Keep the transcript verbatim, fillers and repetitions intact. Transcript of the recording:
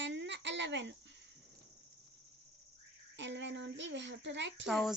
Then eleven. Eleven only we have to write here.